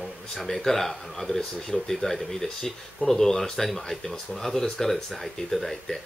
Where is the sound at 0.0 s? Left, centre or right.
Centre.